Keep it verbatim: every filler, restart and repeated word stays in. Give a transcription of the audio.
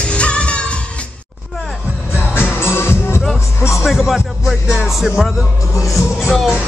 What you think about that breakdance shit, brother? You know,